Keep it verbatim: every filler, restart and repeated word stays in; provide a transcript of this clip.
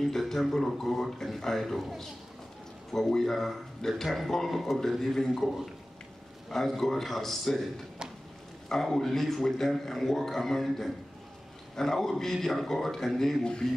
The temple of God and idols. For we are the temple of the living God. As God has said, "I will live with them and walk among them, and I will be their God and they will be